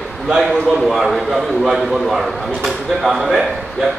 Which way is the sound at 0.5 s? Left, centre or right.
Centre.